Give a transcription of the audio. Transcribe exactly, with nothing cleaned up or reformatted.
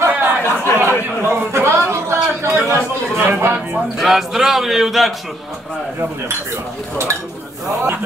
Za zdravlje i udakšu.